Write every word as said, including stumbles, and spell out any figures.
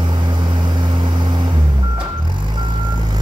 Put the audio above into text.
(no speech)